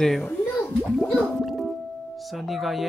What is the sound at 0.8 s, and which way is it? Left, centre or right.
Gargling, centre.